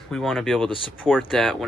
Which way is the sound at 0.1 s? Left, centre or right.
Centre.